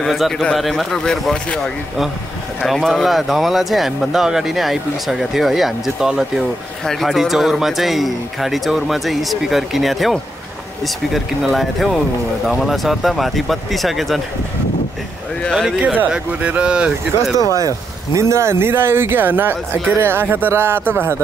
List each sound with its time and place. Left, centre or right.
0.0 s speech: centre
2.8 s speech: centre
6.9 s speech: centre
15.8 s speech: centre
17.6 s speech: right